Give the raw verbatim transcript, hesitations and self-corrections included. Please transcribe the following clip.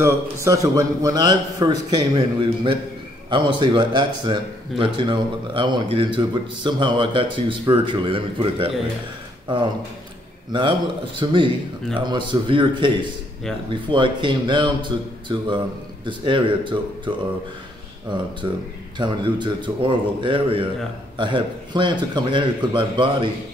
So, Sacha, when, when I first came in, we met, I won't say by accident, but you know, I won't get into it, but somehow I got to you spiritually, let me put it that way. Yeah, yeah. Um, now, I'm, to me, Yeah. I'm a severe case. Yeah. Before I came down to, to um, this area, to, to, uh, uh, to Tamil Nadu, to, to Auroville area, Yeah. I had planned to come in area because my body